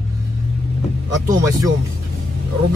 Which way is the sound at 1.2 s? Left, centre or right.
Centre.